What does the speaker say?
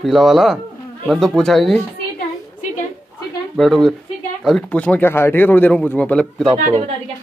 पीला वाला मैंने तो पूछा ही नहीं। बैठो फिर, अभी पूछूंगा क्या खाया, ठीक है, थोड़ी देर में पूछूंगा, पहले किताब पढ़ो।